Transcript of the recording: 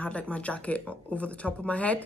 I had like my jacket over the top of my head.